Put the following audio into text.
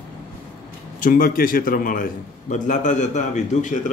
ચુંબકીય ક્ષેત્ર મળે છે. બદલાતા જતા વિદ્યુત ક્ષેત્ર.